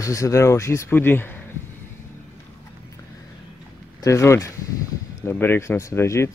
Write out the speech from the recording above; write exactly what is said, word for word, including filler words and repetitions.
Susidariau aš įspūdį. Tai žodžiu, dabar reiks nusidažyt.